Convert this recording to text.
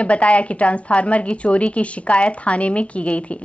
बताया कि ट्रांसफार्मर की चोरी की शिकायत थाने में की गई थी।